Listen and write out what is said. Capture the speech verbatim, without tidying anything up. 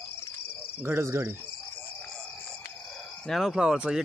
घडच घडी. नॅनो फ्लावरचा एक.